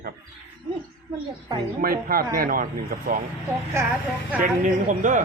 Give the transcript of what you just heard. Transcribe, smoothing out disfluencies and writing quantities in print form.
ครับ มันอยากไป ไม่พลาดแน่นอน1กับ2 ทกขาทกขา เด่นหนึ่งผมเด้อ